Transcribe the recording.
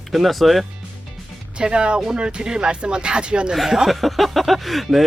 끝났어요? 제가 오늘 드릴 말씀은 다 드렸는데요. 네.